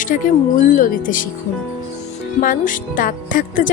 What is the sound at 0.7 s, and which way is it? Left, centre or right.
Speech, left.